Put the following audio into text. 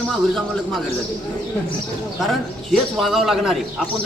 माघारी जा म्हणलं की माघारी जाते, कारण हेच वागावं लागणार आहे आपण.